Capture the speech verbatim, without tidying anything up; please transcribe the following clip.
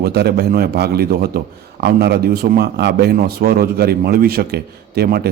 વધારે બહેનોએ ભાગ લીધો હતો. આવનારા દિવસોમાં આ બહેનો સ્વરોજગારી મેળવી શકે તે માટે.